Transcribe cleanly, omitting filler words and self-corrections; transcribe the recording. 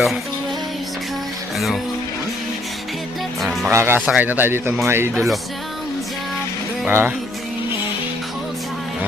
Ano? Makakasakay na tayo dito, mga idolo. Ba?